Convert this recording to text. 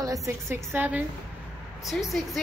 At 667-260.